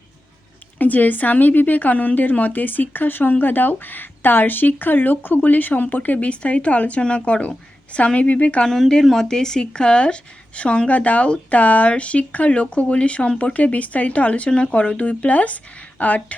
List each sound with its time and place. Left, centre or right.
0.8 s speech: left
8.6 s a woman's voice: centre; by 16.2 s left